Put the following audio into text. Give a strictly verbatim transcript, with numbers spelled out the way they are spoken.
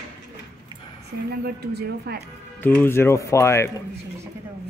Serial number two zero five. Two zero five.